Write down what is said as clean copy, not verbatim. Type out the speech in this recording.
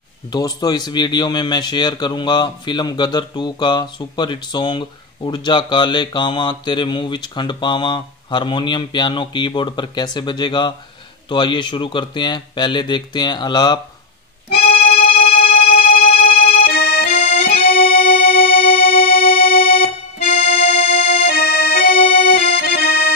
दोस्तों, इस वीडियो में मैं शेयर करूंगा फिल्म गदर 2 का super hit song उड़ जा काले कावां तेरे मुंह विच खंड पावां harmonium piano keyboard पर कैसे बजेगा। तो आइए शुरू करते हैं। पहले देखते हैं आलाप।